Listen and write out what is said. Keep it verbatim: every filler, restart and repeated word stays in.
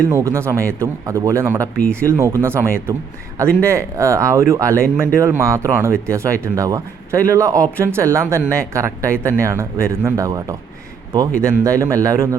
നോക്കുന്ന സമയത്തും അതുപോലെ നമ്മുടെ പി സിയിൽ നോക്കുന്ന സമയത്തും അതിന്റെ ആ ഒരു അലൈൻമെൻറ്റുകൾ മാത്രമാണ് വ്യത്യാസമായിട്ടുണ്ടാവുക. പക്ഷേ അതിലുള്ള ഓപ്ഷൻസ് എല്ലാം തന്നെ കറക്റ്റായി തന്നെയാണ് വരുന്നുണ്ടാവുക കേട്ടോ. അപ്പോൾ ഇതെന്തായാലും എല്ലാവരും ഒന്ന്.